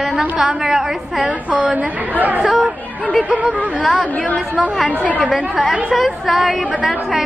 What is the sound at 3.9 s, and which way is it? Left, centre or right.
Speech, left.